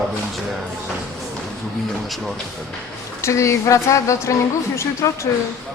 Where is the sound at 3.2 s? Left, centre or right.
Left.